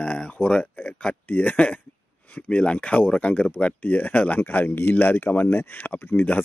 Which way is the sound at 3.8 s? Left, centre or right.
Left.